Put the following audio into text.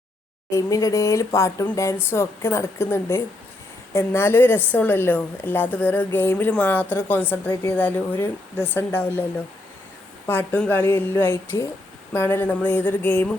ഗെയിമിന്റെ ഇടയിൽ പാട്ടും ഡാൻസും ഒക്കെ നടക്കുന്നുണ്ട്. എന്നാലും രസമുള്ളല്ലോ. അല്ലാതെ വേറെ ഗെയിമിൽ മാത്രം കോൺസെൻട്രേറ്റ് ചെയ്താലും ഒരു രസം ഉണ്ടാവില്ലല്ലോ. പാട്ടും കളിയും എല്ലാം ആയിട്ട് വേണമല്ലോ നമ്മൾ ഏതൊരു ഗെയിമും.